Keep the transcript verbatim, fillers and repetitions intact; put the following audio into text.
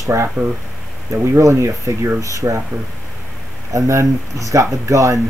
Scrapper. Yeah, we really need a figure of Scrapper. And then he's got the gun.